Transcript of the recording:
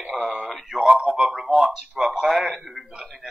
Il y aura probablement un petit peu après une